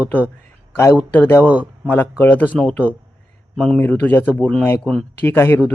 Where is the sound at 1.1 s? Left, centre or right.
Left.